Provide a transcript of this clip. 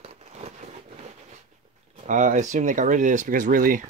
I assume they got rid of this because really,